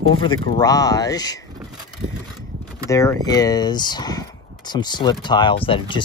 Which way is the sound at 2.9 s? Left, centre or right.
Centre.